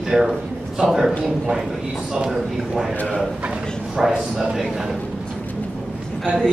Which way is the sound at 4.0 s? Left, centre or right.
Centre.